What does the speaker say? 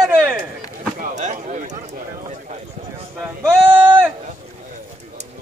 Ready? Stand by.